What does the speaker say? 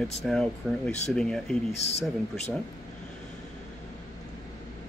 It's now currently sitting at 87%.